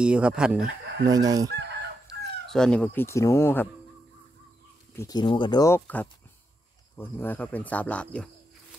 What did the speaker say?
อยู่ครับพันธุ์นี้หน่วยใหญ่ ส่วนนี้บักพริกขี้หนูครับ พริกขี้หนูกระดกครับ โอ้ย หน่วยเขาเป็นสาบลาบอยู่